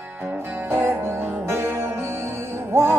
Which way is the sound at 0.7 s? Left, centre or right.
Right.